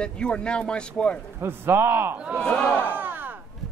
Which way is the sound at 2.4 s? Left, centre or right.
Centre.